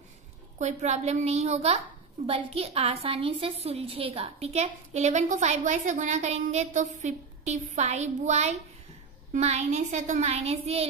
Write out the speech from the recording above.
कोई प्रॉब्लम नहीं होगा, बल्कि आसानी से सुलझेगा। ठीक है, 11 को 5y से गुना करेंगे तो 55y, minus है तो माइनस दिए।